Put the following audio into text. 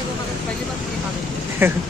पहली बार।